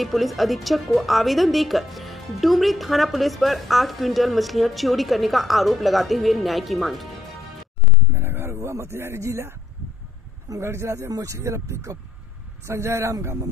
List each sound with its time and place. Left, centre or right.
0.0 s a woman's voice: centre
8.1 s a sound: right
10.6 s speech: right
11.1 s speech: right
11.3 s speech: right